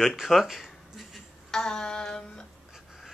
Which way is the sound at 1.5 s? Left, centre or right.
Centre.